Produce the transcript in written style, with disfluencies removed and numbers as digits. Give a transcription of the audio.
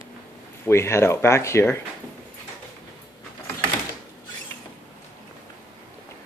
If we head out back here,